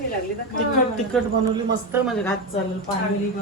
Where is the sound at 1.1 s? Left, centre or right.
Centre.